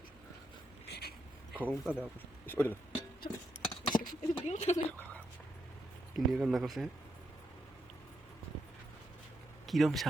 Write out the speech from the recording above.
খবরটা দাও। ওইটা কি নিয়ে রান্না করছে? কিরম।